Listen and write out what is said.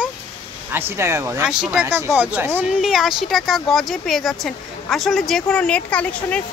80 টাকা গজ, 80 টাকা গজ, অনলি 80 টাকা গজে পেয়ে যাচ্ছেন। আসলে যে কোনো নেট কালেকশনের।